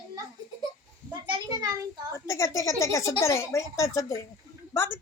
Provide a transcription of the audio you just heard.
Dali na namin to. Teka, teka, teka, sandali. May sandali. Bakit?